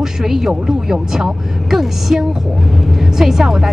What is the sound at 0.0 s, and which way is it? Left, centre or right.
A woman's voice, centre.